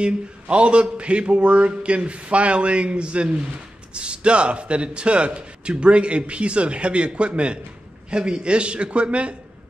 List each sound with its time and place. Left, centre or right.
0.0 s a man's voice: right